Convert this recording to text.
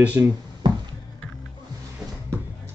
Edition.